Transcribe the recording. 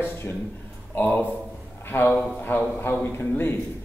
Question of how we can leave.